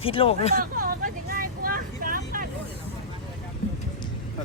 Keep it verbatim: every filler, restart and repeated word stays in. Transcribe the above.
พิษโลก ก็ออกก็จะง่ายกว่าสามพัน